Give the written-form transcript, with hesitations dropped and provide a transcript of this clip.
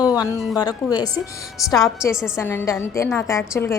1 వరకు వేసి స్టాప్ చేసేసానండి, అంతే. నాకు యాక్చువల్గా.